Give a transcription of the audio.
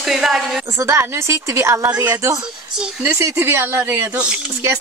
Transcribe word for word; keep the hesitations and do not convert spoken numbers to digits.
Ska iväg nu. Så där, nu sitter vi alla redo. Nu sitter vi alla redo. Ska jag